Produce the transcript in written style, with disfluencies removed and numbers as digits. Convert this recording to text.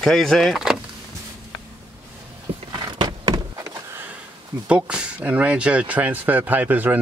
Keys there. Books and Rancho transfer papers are in